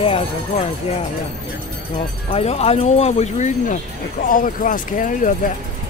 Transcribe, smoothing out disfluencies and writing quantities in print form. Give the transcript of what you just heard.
Yes, of course, yeah. So I know I was reading all across Canada that